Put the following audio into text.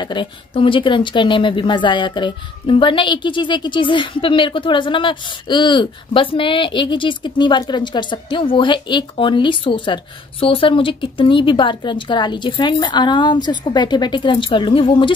करें तो मुझे क्रंच करने में भी मजा आया करे, वरना एक ही चीज पे मेरे को थोड़ा सा ना बस मैं एक ही चीज कितनी बार क्रंच कर सकती हूँ, वो है एक ओनली सोसर। सोसर मुझे कितनी भी बार क्रंच करा लीजिए फ्रेंड, मैं आराम से उसको बैठे बैठे क्रंच कर लूंगी, वो मुझे।